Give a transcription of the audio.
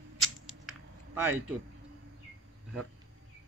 ใต้จุด นะครับ